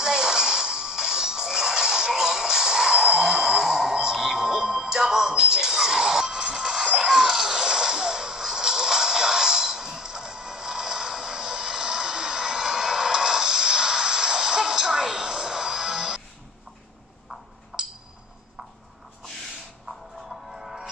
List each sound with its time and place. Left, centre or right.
0.0 s music: centre
17.7 s a sound: right
20.2 s music: centre